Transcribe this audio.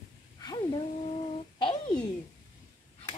Hallo. Hey.